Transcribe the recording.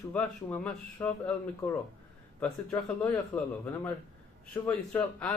תשובה שהוא ממש שב אל מקורו. והסטרא אחרא לא יכלה לו, ונאמר שובה ישראל.